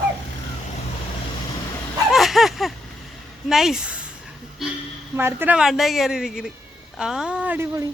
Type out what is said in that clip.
Nice. മരത്തിന്റെ മണ്ടേ കയറിയിരിക്കുന്നു. ആ, അടിപൊളി.